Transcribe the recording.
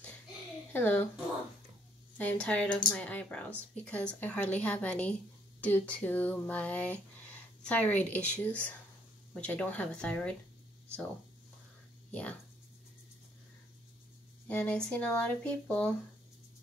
Hello. I am tired of my eyebrows because I hardly have any due to my thyroid issues, which I don't have a thyroid, so yeah. And I've seen a lot of people.